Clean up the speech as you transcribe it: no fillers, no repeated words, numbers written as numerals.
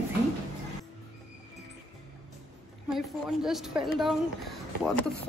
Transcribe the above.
My phone just fell down. What the